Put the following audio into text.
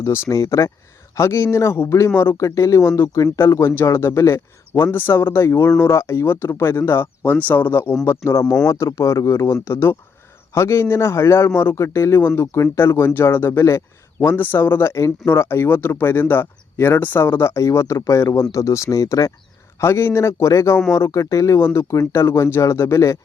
ಸ್ನೇಹಿತರೆ. ಹಾಗೆ ಇಂದಿನ ಹುಬ್ಬಳ್ಳಿ ಮಾರುಕಟ್ಟೆಯಲ್ಲಿ ಒಂದು ಕ್ವಿಂಟಲ್ ಗೊಂಜಾಳದ ಬೆಲೆ 1750 ರೂಪಾಯಿದಿಂದ 1930 ರೂಪಾಯಿವರೆಗೂ ಇರುವಂಥದ್ದು. ಹಾಗೆ ಇಂದಿನ ಹಳ್ಯಾಳ್ ಮಾರುಕಟ್ಟೆಯಲ್ಲಿ ಒಂದು ಕ್ವಿಂಟಲ್ ಗೊಂಜಾಳದ ಬೆಲೆ 1850 ರೂಪಾಯಿದಿಂದ 2050 ರೂಪಾಯಿ ಇರುವಂಥದ್ದು ಸ್ನೇಹಿತರೆ. ಹಾಗೆ ಇಂದಿನ ಕೊರೆಗಾಂವ್ ಮಾರುಕಟ್ಟೆಯಲ್ಲಿ ಒಂದು ಕ್ವಿಂಟಲ್ ಗೊಂಜಾಳದ ಬೆಲೆ.